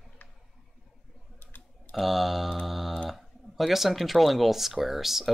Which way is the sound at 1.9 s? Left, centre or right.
Centre.